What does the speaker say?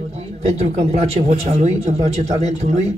pentru că îmi place vocea lui, îmi place talentul lui.